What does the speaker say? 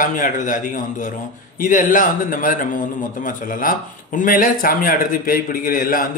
சாமி ஆடுறது அதிகம் வந்து வரும். இதெல்லாம் வந்து இந்த மாதிரி நம்ம வந்து மொத்தமாக சொல்லலாம். உண்மையில சாமி ஆடுறது, பேய் பிடிக்கிறது எல்லாம் வந்து.